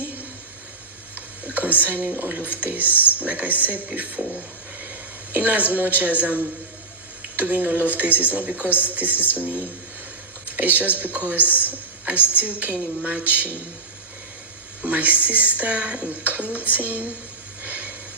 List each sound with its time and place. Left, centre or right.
1.1 s a sound: right
2.6 s speech: right
2.9 s speech: left
3.2 s speech: right
5.3 s a woman's voice: right
14.8 s speech: right
17.6 s a sound: right